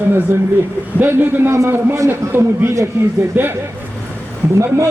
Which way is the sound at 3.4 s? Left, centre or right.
Right.